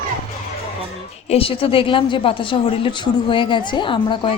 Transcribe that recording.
এসে তো দেখলাম যে বাতাসা হরিলুট শুরু হয়ে গেছে। আমরা কয়েক